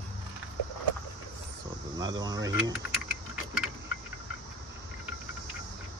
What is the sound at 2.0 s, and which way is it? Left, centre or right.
Speech, centre.